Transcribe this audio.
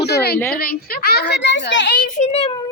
Bu da öyle. Renkli renkli. Arkadaşlar Elif'in.